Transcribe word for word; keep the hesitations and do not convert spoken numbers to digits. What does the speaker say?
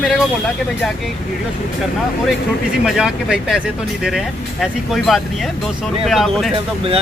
मेरे को बोला कि भाई जाके एक वीडियो शूट करना और एक छोटी सी मजाक के भाई पैसे तो नहीं दे रहे हैं, ऐसी कोई बात नहीं है, दो सौ रुपये आपने। तो।